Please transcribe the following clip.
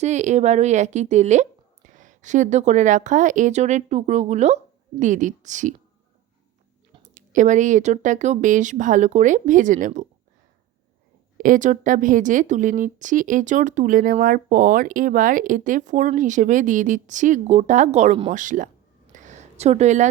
এবার ওই একই তেলে সেদ্ধ করে রাখা এঁচোড়ের টুকরোগুলো দিয়ে দিচ্ছি। এবার এই এঁচোড়টাকেও বেশ ভালো করে ভেজে নেব। এঁচোড়টা ভেজে তুলে নিচ্ছি। এঁচোড় তুলে নেওয়ার পর এবার এতে ফোড়ন হিসেবে দিয়ে দিচ্ছি গোটা গরম মশলা, ছোটো এলাচ।